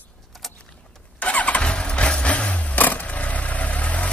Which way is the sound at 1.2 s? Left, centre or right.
Left.